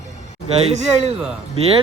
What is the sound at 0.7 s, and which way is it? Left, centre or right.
Speech, centre.